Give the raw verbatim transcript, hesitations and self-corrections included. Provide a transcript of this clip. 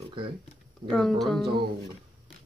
Okay. We got a Bronzong. Bronzong.